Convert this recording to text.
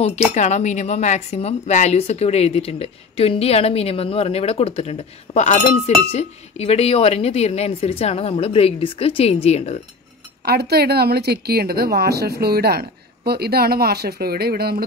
നോക്കിയാൽ കാണാം minimum maximum values ഒക്കെ ഇവിടെ എഴുതിയിട്ടുണ്ട്. 20 ആണ് മിനിമം എന്ന് പറഞ്ഞ് ഇവിടെ കൊടുത്തിട്ടുണ്ട്. അപ്പോൾ അതനുസരിച്ച് ഇവിടെ ഈ ഒരഞ്ഞു തീരുന്ന അനുസരിച്ചാണ് നമ്മൾ brake disk change ചെയ്യേണ്ടത്. അടുത്തായിട്ട് നമ്മൾ ചെക്ക് ചെയ്യേണ്ടത് വാഷർ ഫ്ലൂയിഡ് ആണ്. അപ്പോൾ ഇതാണ് വാഷർ ഫ്ലൂയിഡ്. ഇവിടെ നമ്മൾ